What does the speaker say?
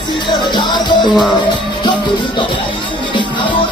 Wow.